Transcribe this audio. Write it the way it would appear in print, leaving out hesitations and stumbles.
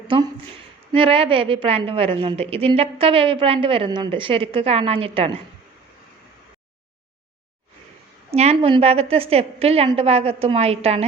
നിറയെ ബേബി പ്ലാന്റും വരുന്നുണ്ട്. ഇതിന്റെയൊക്കെ ബേബി പ്ലാന്റ് വരുന്നുണ്ട്, ശരിക്ക് കാണാഞ്ഞിട്ടാണ്. ഞാൻ മുൻഭാഗത്തെ സ്റ്റെപ്പിൽ രണ്ട് ഭാഗത്തുമായിട്ടാണ്.